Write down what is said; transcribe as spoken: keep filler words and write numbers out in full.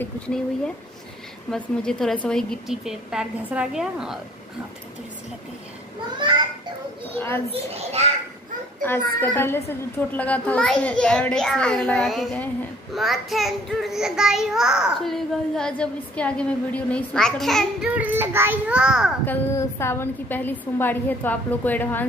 कुछ नहीं हुई है, बस मुझे थोड़ा सा वही गिट्टी पे पैर घसरा गया और हाथ में थोड़ी सी लग गई है। तो आज आज का पहले से जो चोट लगा था उसमें आयोडेक्स वगैरह लगा के गए हैं। लगाई हो। चलिएगा, आज अब इसके आगे मैं वीडियो नहीं शूट करूँगी। लगाई हो। कल सावन की पहली सोमवारी है, तो आप लोग को एडवांस।